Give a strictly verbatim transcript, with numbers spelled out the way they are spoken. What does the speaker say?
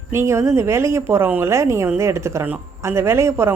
நீங்கள் வந்து இந்த வேலைக்கு போகிறவங்கள நீங்கள் வந்து எடுத்துக்கிறணும். அந்த வேலைக்கு போகிறவங்க.